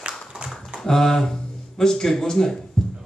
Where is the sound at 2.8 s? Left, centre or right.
Centre.